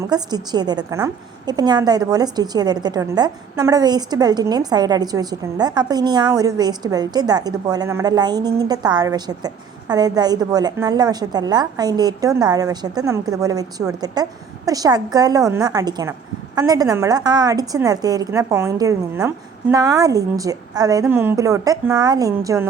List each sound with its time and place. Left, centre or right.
0.0 s a woman's voice: centre